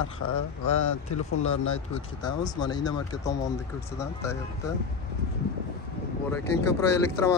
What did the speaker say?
Narxi va telefonlarni aytib o'tib ketamiz. Mana inomarka tomonida ko'rsatamiz, Toyota bor ekan, ko'proq.